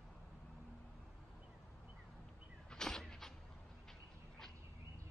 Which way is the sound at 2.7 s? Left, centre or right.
Centre.